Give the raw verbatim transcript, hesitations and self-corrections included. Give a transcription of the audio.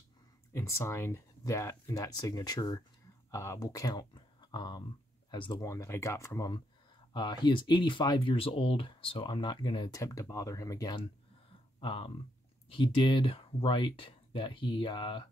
and signed that, and that signature uh, will count um, as the one that I got from him. Uh, he is eighty-five years old, so I'm not gonna attempt to bother him again. Um, he did write that he uh,